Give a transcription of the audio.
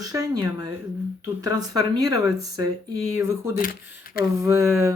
Разрушениями, тут трансформироваться і виходить в.